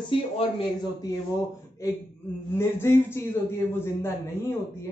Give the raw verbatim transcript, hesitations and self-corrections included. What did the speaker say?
और मेज होती है, वो एक निर्जीव चीज होती है, वो जिंदा नहीं होती है।